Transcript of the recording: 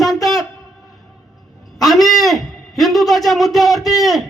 सांगतात, आम्ही हिंदुत्वाच्या मुद्द्यावरती.